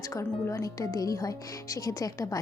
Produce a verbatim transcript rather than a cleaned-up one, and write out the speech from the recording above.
কাজকর্মগুলো অনেকটা দেরি হয়, সেক্ষেত্রে একটা।